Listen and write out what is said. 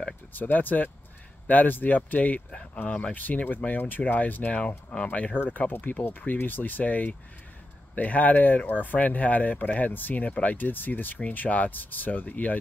So that's it. That is the update. I've seen it with my own two eyes now. I had heard a couple people previously say they had it or a friend had it, but I hadn't seen it. But I did see the screenshots. So the